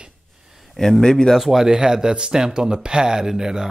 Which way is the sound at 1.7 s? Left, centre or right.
Centre.